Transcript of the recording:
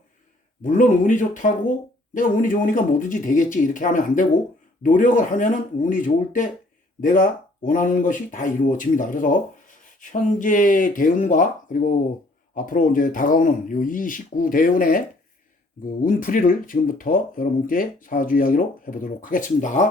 물론 운이 좋다고 내가 운이 좋으니까 뭐든지 되겠지 이렇게 하면 안 되고, 노력을 하면은 운이 좋을 때 내가 원하는 것이 다 이루어집니다. 그래서 현재 대운과 그리고 앞으로 이제 다가오는 요 29 대운의 그 운풀이를 지금부터 여러분께 사주 이야기로 해보도록 하겠습니다.